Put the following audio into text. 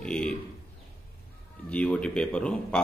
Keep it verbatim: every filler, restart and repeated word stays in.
ఈ GOT paper.